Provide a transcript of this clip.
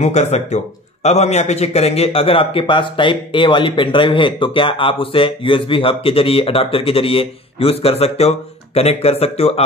कर सकते हो। अब हम यहाँ पे चेक करेंगे, अगर आपके पास टाइप ए वाली पेन ड्राइव है तो क्या आप उसे यूएसबी हब के जरिए, अडाप्टर के जरिए यूज कर सकते हो, कनेक्ट कर सकते हो।